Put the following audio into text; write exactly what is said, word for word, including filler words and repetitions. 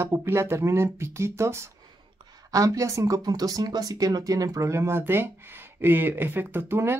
La pupila termina en piquitos, amplia cinco punto cinco, así que no tienen problema de eh, efecto túnel.